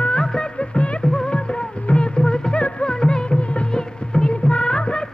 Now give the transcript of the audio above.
कागज के फूलों में खुशबू नहीं, इन कागज।